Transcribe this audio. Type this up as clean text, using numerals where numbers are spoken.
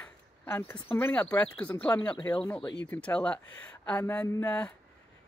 And because I'm running out of breath because I'm climbing up the hill, not that you can tell that. And then